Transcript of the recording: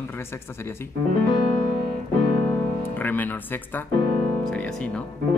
Re sexta sería así. Re menor sexta sería así, ¿no?